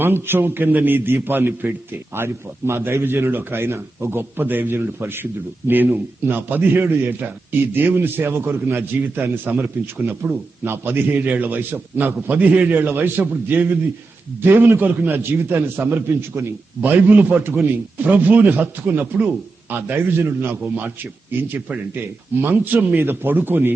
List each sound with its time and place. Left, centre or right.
0.0 s a man's voice: right